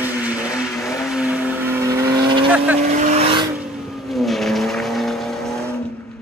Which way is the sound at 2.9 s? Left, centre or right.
Right.